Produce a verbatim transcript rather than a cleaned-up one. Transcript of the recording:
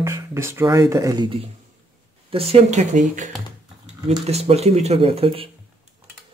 Destroy the L E D. The same technique with this multimeter method.